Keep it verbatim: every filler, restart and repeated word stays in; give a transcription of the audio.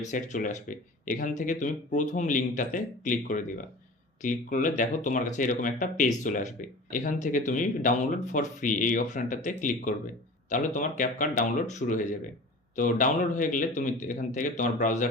Website চলে আসবে। এখান থেকে তুমি প্রথম লিঙ্কটাতে ক্লিক করে দিবা। ক্লিক করলে দেখো তোমার কাছে এরকম একটা পেজ চলে আসবে। এখান থেকে তুমি download for free এই অপশানটাতে ক্লিক করবে, তাহলে তোমার ক্যাপকাট ডাউনলোড শুরু হয়ে যাবে। তো ডাউনলোড হয়ে গেলে তুমি এখান থেকে তোমার ব্রাউজার।